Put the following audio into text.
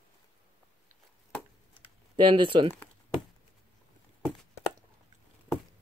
Then this one.